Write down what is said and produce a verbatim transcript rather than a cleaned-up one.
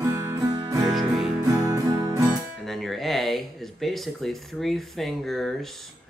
There's your E. And then your A is basically three fingers.